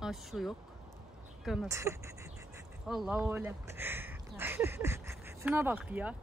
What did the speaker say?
Şu yok. Kanıtı. Vallahi öyle. Şuna bak ya.